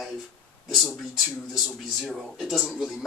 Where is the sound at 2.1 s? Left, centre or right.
Centre.